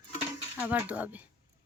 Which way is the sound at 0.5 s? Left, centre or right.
Centre.